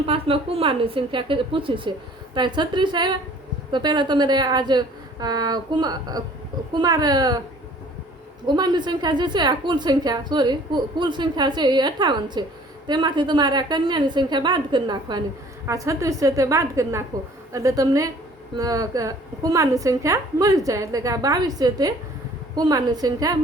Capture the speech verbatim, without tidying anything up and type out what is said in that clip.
પાંચમાં કુમારની સંખ્યા પૂછી છે, તો છત્રીસ આવ્યા. તો પહેલાં તમારે આજ કુમાર કુમાર કુમારની સંખ્યા જે છે, આ કુલ સંખ્યા, સોરી, કુલ સંખ્યા છે એ અઠ્ઠાવન છે. તેમાંથી તમારે આ કન્યાની સંખ્યા બાદ કરી નાખવાની. આ છત્રીસ છે તે બાદ કરી નાખો એટલે તમને કુમારની સંખ્યા મળી જાય. એટલે કે આ બાવીસ છે તે કુમારની સંખ્યા.